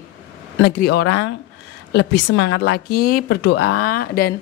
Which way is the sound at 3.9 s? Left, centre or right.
Left.